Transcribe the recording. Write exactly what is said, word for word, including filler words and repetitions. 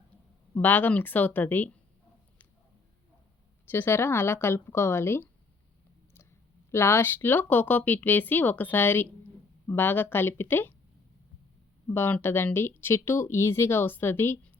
బాగా మిక్స్ అవుతుంది. చూసారా, అలా కలుపుకోవాలి. లాస్ట్లో కోకోపీట్ వేసి ఒకసారి బాగా కలిపితే బాగుంటుందండి. చెట్టు ఈజీగా వస్తుంది.